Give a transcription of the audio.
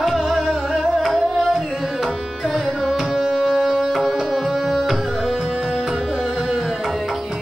करो।